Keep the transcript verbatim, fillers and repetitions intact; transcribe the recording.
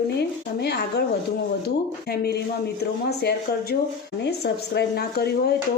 તમે આગળ વધુમાં વધુ ફેમિલીમાં, મિત્રોમાં શેર કરજો અને સબસ્ક્રાઈબ ના કર્યું હોય તો.